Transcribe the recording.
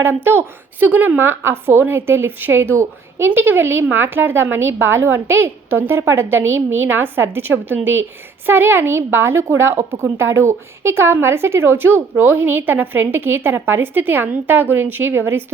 అవడంతో సుగుణమ్మ ఆ ఫోన్ అయితే లిఫ్ట్ చేయదు. ఇంటికి వెళ్ళి మాట్లాడదామని బాలు అంటే తొందరపడొద్దని మీనా సర్ది చెబుతుంది. సరే అని బాలు కూడా ఒప్పుకుంటాడు. ఇక మరుసటి రోజు రోహిణి తన ఫ్రెండ్కి తన పరిస్థితి అంతా గురించి వివరిస్తుంది.